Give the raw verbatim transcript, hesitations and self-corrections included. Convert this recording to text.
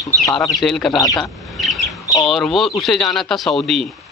सारा सेल कर रहा था और वो उसे जाना था सऊदी।